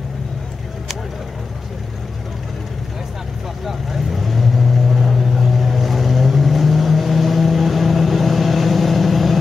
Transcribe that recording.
Last time you fucked up, right?